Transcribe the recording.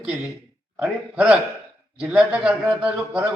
केली आणि फरक जिल्ह्यातल्या कारखान्याचा जो फरक.